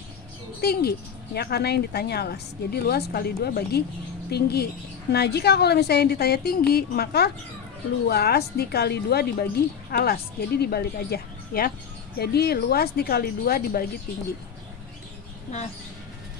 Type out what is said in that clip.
tinggi ya, karena yang ditanya alas. Jadi luas kali 2 bagi tinggi. Nah, jika kalau misalnya yang ditanya tinggi, maka luas dikali 2 dibagi alas. Jadi dibalik aja ya. Jadi luas dikali 2 dibagi tinggi. Nah,